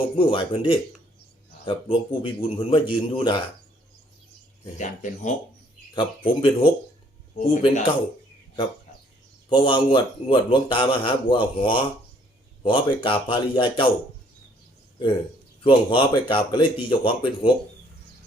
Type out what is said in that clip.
กมือไหว้เพิ่นเด้ ครับหลวงปู่พิบูลเพิ่นมายืนอยู่หน้า อาจารย์เป็นหก ครับ ผมเป็นหก ปู่เป็นเก้าครับ เพราะว่างวดหลวงตามหาบัวหอไปกราบภริยาเจ้า เออ ช่วงหอไปกราบก็เลยตีเจ้าของเป็นหก